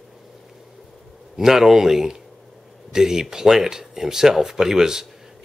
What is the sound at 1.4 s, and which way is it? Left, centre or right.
Speech, centre.